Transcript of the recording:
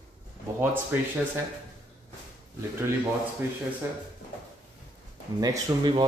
बहुत स्पेशियस है, लिटरली बहुत स्पेशियस है। नेक्स्ट रूम भी बहुत।